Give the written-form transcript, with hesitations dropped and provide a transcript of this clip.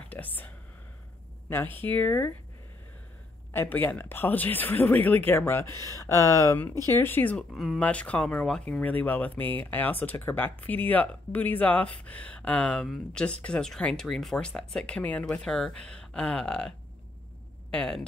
Practice. Now here, I again apologize for the wiggly camera. Here she's much calmer, walking really well with me. I also took her back booties off, just because I was trying to reinforce that sit command with her. And